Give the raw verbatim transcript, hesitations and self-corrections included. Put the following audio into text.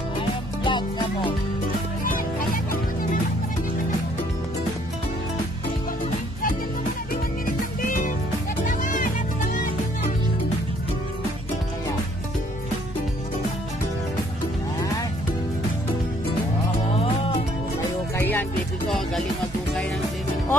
Ayan, vlog na mo. Kaya. Ay. Oo. Ukay-ukay yan, baby ko. Galing mag-ukay ng swimming.